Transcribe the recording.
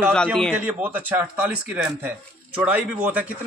डालती हैं उनके लिए बहुत अच्छा। 48 की लेंथ है, चौड़ाई भी बहुत है। कितने?